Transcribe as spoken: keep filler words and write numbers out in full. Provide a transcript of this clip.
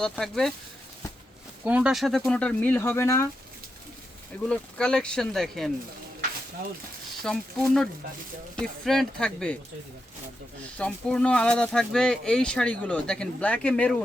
থাকবে, কোনোটার সাথে কোনোটার মিল হবে না। এগুলোর কালেকশন দেখেন, সম্পূর্ণ ডিফারেন্ট থাকবে, সম্পূর্ণ আলাদা থাকবে এই শাড়িগুলো। দেখেন, ব্ল্যাকে মেরুন।